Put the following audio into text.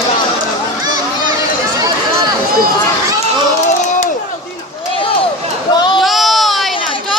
To, Ajna, to!